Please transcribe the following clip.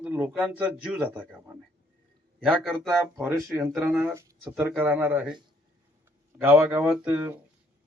लोकांचा जीव जाता कामा नये. ह्याकरता फॉरेस्ट यंत्रणा सतर्क राहणार आहे. गावागावात.